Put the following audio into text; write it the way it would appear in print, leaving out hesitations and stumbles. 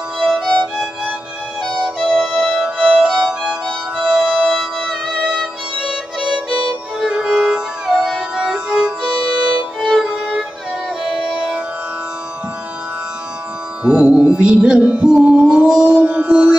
கூவின பூங்குயில்.